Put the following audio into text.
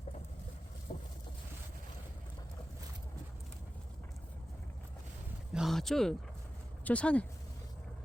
야, 저 산에.